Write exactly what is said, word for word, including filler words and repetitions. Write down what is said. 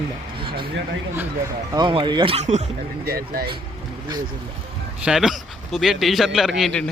ആ വഴികാട്ടി ഷാരു പുതിയ ടീഷർട്ടിൽ ഇറങ്ങിയിട്ടുണ്ട്.